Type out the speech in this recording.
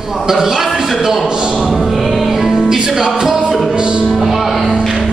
But life is a dance. It's about confidence.